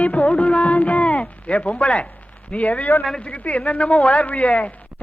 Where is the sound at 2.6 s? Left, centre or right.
Left.